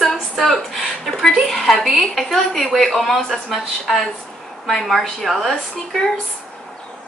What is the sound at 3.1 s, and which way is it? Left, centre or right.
Speech, centre.